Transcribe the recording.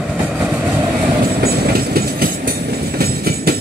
(no speech)